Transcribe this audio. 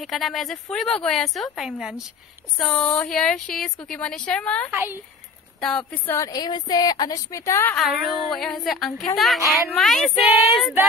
সেইকাৰণে আমি আজি ফুৰিব গৈ আছো Karimganj. So here she is, Kukimoni Sharma. Hi. তাৰপিছত এই হৈছে অনুস্মিতা আৰু এই হৈছে অংকিতা and my.